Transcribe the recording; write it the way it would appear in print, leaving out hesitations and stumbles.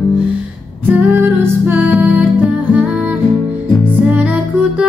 Terus bertahan, sadarku tak.